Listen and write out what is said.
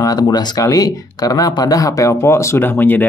Sangat mudah sekali karena pada HP Oppo sudah menyediakan